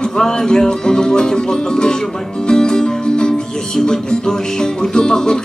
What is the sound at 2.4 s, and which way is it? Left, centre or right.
Music, centre.